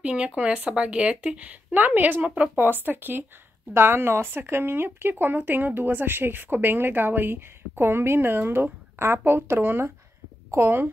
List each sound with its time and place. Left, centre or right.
0.0 s speech: centre; by 10.9 s right